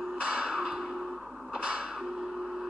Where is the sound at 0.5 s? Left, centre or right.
Centre.